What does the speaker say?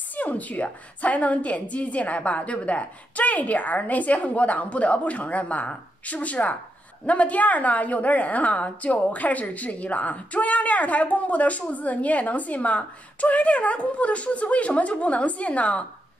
兴趣才能点击进来吧，对不对？这一点儿那些恨国党不得不承认吧，是不是？那么第二呢，有的人哈就开始质疑了啊，中央电视台公布的数字你也能信吗？中央电视台公布的数字为什么就不能信呢？